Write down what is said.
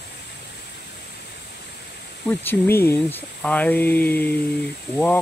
Which means I walk.